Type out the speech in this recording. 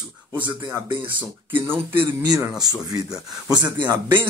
Você tem a bênção que não termina na sua vida. Você tem a bênção.